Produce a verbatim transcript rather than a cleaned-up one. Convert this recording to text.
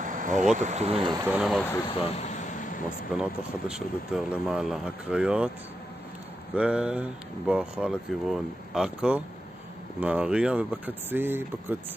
האורות הכתומים יותר נמל חיפה, מספנות החדשות יותר למעלה, הקריות, ובואכה לכיוון עכו, נהריה, ובקצה, בקצה.